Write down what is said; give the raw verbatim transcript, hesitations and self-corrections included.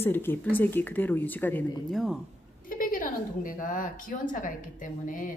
그래서 이렇게 예쁜 색이 그대로 유지가 되는군요. 태백이라는 동네가 기온차가 있기 때문에.